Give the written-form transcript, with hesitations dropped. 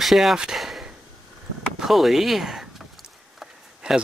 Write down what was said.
Shaft pulley has